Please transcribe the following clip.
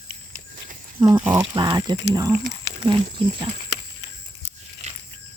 มองออกหลาจ้ะพี่น้องแม่นกินจ้ะ